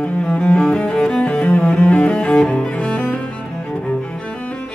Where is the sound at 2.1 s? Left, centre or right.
Centre.